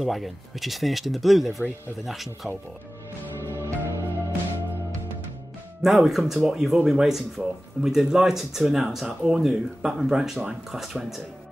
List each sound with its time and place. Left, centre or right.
0.0 s speech: centre
3.3 s music: right
5.8 s speech: centre